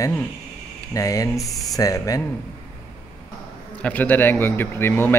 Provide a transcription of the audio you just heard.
97. After that, I am going to remove my